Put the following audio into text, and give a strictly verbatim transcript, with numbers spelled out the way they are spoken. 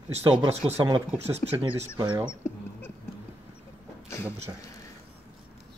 I s tou obrovskou samolepkou přes přední displej, jo? Dobře.